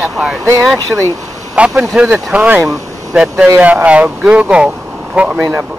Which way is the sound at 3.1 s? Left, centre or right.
Centre.